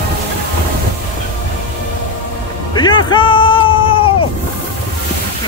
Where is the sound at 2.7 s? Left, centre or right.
Centre.